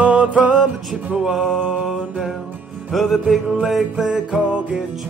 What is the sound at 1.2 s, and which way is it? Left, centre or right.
Music, centre.